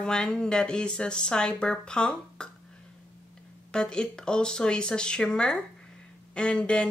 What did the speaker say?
One that is a Cyberpunk, but it also is a shimmer. And then